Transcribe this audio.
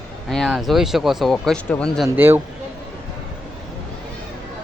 અહીંયા જોઈ શકો છો કષ્ટભંજન દેવ.